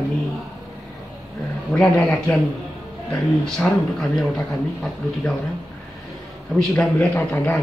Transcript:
Kami kemudian ada latihan dari SAR untuk kami, anggota kami 43 orang. Kami sudah melihat tanda-tanda.